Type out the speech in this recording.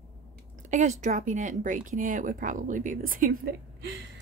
I guess dropping it and breaking it would probably be the same thing.